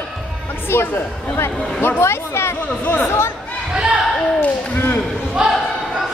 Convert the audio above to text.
Максим, давай. Не бойся. Зон.